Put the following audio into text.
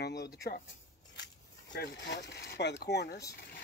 Unload the truck. Grab your cart by the corners.